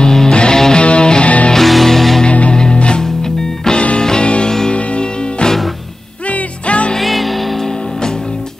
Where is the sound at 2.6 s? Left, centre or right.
Left.